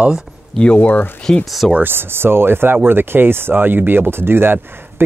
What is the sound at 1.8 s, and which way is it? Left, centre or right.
Speech, right.